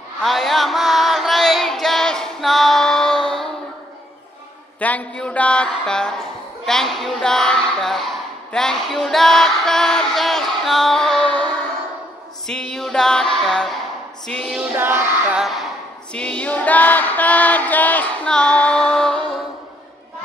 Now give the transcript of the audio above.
I am all right just now. Thank you, doctor. Thank you, doctor. Thank you, doctor, just now. See you, doctor. See you, doctor. See you, doctor, just now.